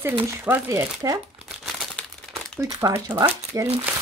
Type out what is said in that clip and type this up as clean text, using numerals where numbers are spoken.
Kesilmiş vaziyette. 3 parça var. Gelin.